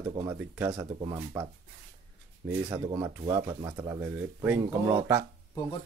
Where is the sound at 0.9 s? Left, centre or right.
Right.